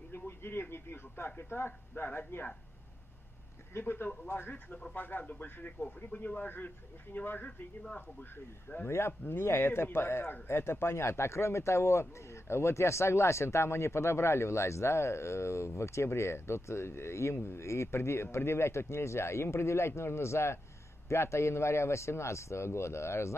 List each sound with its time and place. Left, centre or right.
0.1 s speech: left
3.7 s speech: left
5.3 s speech: left
8.2 s speech: left
8.8 s a man's voice: left